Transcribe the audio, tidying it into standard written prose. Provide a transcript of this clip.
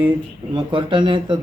कोर्टाने तो.